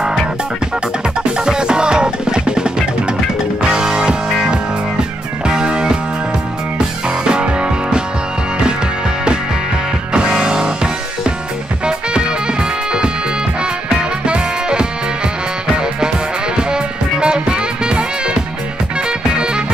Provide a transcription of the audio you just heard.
Dance floor.